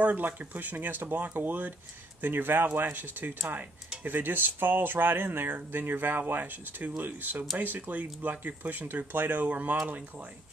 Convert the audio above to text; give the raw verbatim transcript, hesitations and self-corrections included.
Like you're pushing against a block of wood, then your valve lash is too tight. If it just falls right in there, then your valve lash is too loose. So basically like you're pushing through Play-Doh or modeling clay.